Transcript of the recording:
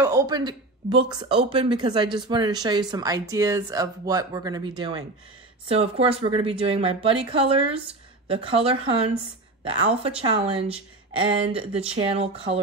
Opened books open because I just wanted to show you some ideas of what we're going to be doing. So of course we're going to be doing my buddy colors, the color hunts, the alpha challenge, and the channel color.